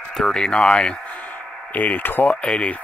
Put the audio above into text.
39, 80,